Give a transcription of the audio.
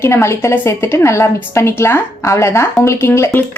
மல்லித்தலை சேர்த்துட்டு நல்லா மிக்ஸ் பண்ணிக்கலாம். அவ்வளவுதான். உங்களுக்கு.